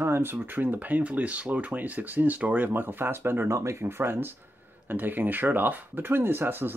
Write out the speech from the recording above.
Times between the painfully slow 2016 story of Michael Fassbender not making friends and taking his shirt off, between the Assassins